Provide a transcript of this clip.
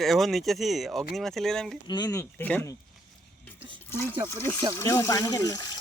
એવો નીચેથી અગ્નિમાંથી લઈ લે એમ કે? નહીં નહીં. કેમ? નહીં. ફૂલ છપરી છપરી. તેમાં પાણી કેટલું?